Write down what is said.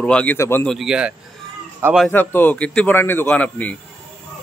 दुर्भाग्य से बंद हो चुका है। अब भाई साहब, तो कितनी पुरानी दुकान अपनी?